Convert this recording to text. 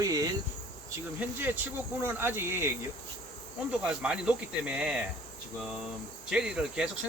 5일 지금 현재 칠곡군은 아직 온도가 많이 높기 때문에 지금 제리를 계속.